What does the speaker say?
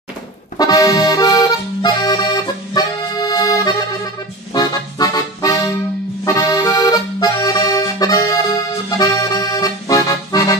(no speech)